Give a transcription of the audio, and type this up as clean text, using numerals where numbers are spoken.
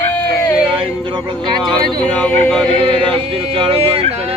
Indra.